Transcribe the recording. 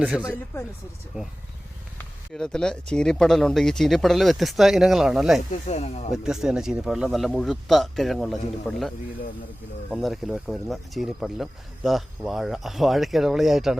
അനുസരിച്ച്. വലിപ്പം അനുസരിച്ച്. ഇടത്തിൽ ചീനിപ്പടലുണ്ട്. ഈ ചീനിപ്പടൽ വ്യത്യസ്ത ഇനങ്ങളാണല്ലേ? വ്യത്യസ്ത ഇനങ്ങളാണ്. വ്യത്യസ്ത ഇനം ചീനിപ്പടൽ, നല്ല മുഴുത്ത കിഴങ്ങുള്ള ചീനിപ്പടൽ, 1 കിലോ 1.5 കിലോ. 1.5 കിലോ ഒക്കെ വരുന്ന ചീനിപ്പടലും. ഇതാ വാഴക്കിഴവളിയായിട്ടാണ്.